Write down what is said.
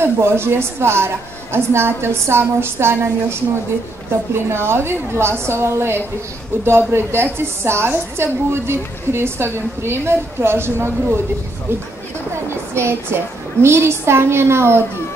Božije stvara. A znate li samo šta nam još nudi? Toplina ovih glasova lepih. U dobroj deci savest se budi, Hristovim primer prožima grudi. Jutarnje sveće, miris tamjana odi.